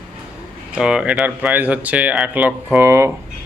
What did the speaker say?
তো এটার প্রাইস হচ্ছে 1 লক্ষ।